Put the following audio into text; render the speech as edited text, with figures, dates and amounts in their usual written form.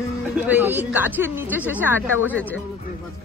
তো এই গাছের নিচে শেষে আড্ডা বসেছে।